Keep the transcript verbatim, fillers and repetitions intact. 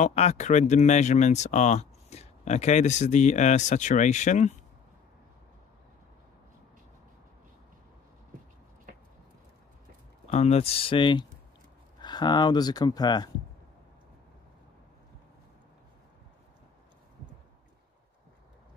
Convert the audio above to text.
Accurate the measurements are. Okay, this is the uh, saturation. And let's see, how does it compare?